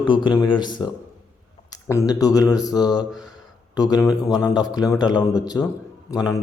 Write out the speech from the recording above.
2 kilometres ఉంది. 2 kilometres, 1.5 kilometre అలా ఉండొచ్చు. 1.